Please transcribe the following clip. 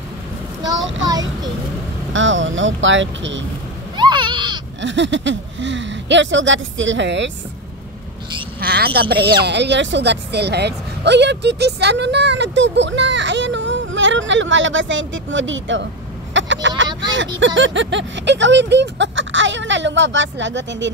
No parking. Oo, no parking. Your sugat still hurts? Ha, Gabriel? Your sugat still hurts? Oh, your teeth is ano na, nagtubo na. Ayan oh, meron na lumalabas na yung teeth mo dito. Kanina pa, hindi pa. Ikaw hindi pa. Ayaw na lumabas. Lagot, hindi.